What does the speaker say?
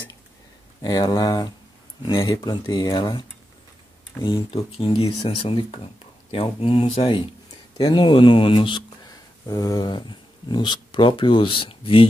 Ela, né, replantei ela em toquinho de Sansão de Campo. Tem alguns aí. Até nos próprios vídeos.